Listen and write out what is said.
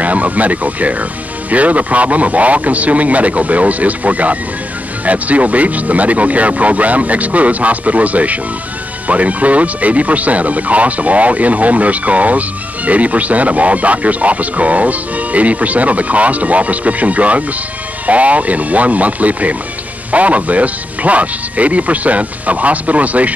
Of medical care. Here, the problem of all-consuming medical bills is forgotten. At Seal Beach, the medical care program excludes hospitalization, but includes 80% of the cost of all in-home nurse calls, 80% of all doctor's office calls, 80% of the cost of all prescription drugs, all in one monthly payment. All of this plus 80% of hospitalization.